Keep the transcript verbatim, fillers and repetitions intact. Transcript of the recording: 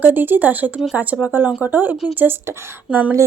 দিয়েছি, তার সাথে আমি কাঁচা পাকা লঙ্কাটাও এমনি জাস্ট নর্মালি।